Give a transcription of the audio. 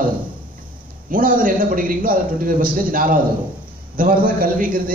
மூணாவதுல என்ன படிக்கிறீங்களோ அது 25% நாலாவது வரும். இந்த மாதிரி தான் கல்விங்கிறது.